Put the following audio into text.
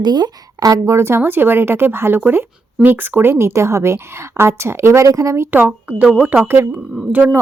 দিয়ে 1 বড় চামচ। এবার এটাকে ভালো করে মিক্স করে নিতে হবে। আচ্ছা, এবার এখানে আমি টক দেবো। টকের জন্য।